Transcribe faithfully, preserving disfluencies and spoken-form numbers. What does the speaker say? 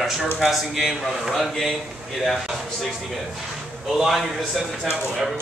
Our short passing game, run a run game, get after for sixty minutes. O-line, you're gonna set the tempo. Everyone.